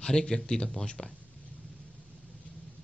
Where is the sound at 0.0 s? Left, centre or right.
Centre.